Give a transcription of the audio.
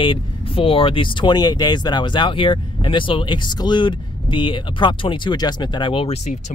For these 28 days that I was out here, and this will exclude the Prop 22 adjustment that I will receive tomorrow.